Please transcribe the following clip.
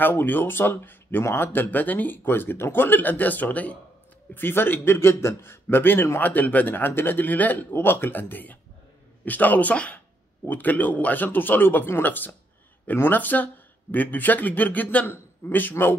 يوصل لمعدل بدني كويس جدا. وكل الأندية السعودية في فرق كبير جدا ما بين المعدل البدني عند نادي الهلال وباقي الأندية. اشتغلوا صح وتكلموا، وعشان توصلوا يبقى في منافسه. المنافسة بشكل كبير جدا مش موجودة.